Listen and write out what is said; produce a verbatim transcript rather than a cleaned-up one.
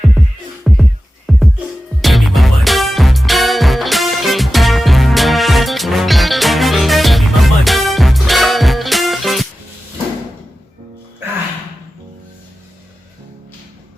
Give me my money. Give me my money.